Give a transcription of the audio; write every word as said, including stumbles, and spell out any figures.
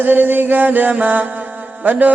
စေတသိကဓမ္မပတော။